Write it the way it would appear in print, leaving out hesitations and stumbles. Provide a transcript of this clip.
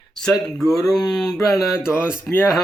ಸದ್ಗುರುಂ ಪ್ರಣತೋಸ್ಮ್ಯಹಂ.